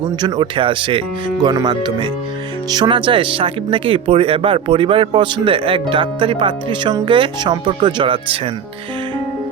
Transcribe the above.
গুঞ্জন উঠে আসে গণমাধ্যমে। শোনা যায়, শাকিব নাকি এবার পরিবারের পছন্দে এক ডাক্তারি পাত্রীর সঙ্গে সম্পর্ক জড়াচ্ছেন।